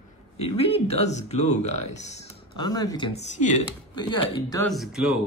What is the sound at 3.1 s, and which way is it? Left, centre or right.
Speech, left.